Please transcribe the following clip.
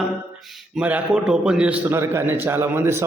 మరి account open చేస్తున్నారు, కానీ చాలామంది.